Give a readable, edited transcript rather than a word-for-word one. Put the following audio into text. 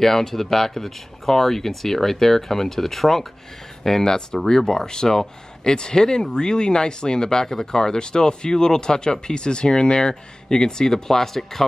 Down to the back of the car, you can see it right there coming to the trunk, and that's the rear bar. So it's hidden really nicely in the back of the car. There's still a few little touch-up pieces here and there. You can see the plastic cover.